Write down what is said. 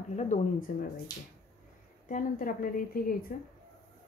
आपल्याला 2 इंच मिळवायचे. त्यानंतर आपल्याला इथे घ्यायचं.